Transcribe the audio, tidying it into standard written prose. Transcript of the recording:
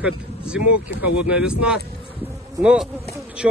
Выход зимовки, холодная весна. Но в чем